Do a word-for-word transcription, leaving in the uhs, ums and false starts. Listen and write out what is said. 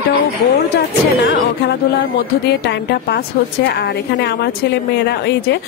এটাও বোর যাচ্ছে না, ও খেলাধুলার মধ্য দিয়ে টাইমটা পাস হচ্ছে। আর এখানে আমার ছেলে মেয়েরা এই যে।